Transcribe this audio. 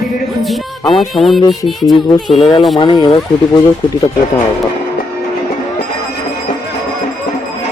আমার সামনে দিয়ে শ্রী সুজিত বোস চলে গেল, মানে এবার খুঁটি পুজোর খুঁটিটা পোতা হবে।